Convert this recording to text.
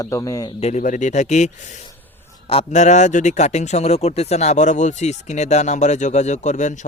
মাধ্যমে ডেলিভারি দিয়ে থাকি। আপনারা যদি কাটিং সংগ্রহ করতে চান, আবারও বলছি, স্ক্রিনে দেওয়া নাম্বারে যোগাযোগ করবেন।